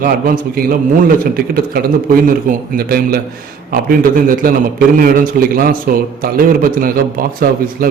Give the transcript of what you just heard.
Advance புக்கிங்கில் 3 லட்சம் ticket கடந்து போயின்னு இருக்கும் இந்த டைமில் அப்படின்றது இந்த இடத்துல நம்ம பெருமையுடன் சொல்லிக்கலாம். ஸோ தலைவர் பார்த்தீங்கன்னாக்கா பாக்ஸ் ஆஃபீஸில்.